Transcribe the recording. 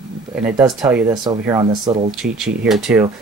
And it does tell you this over here on this little cheat sheet here too.